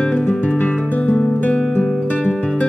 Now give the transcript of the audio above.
(no speech)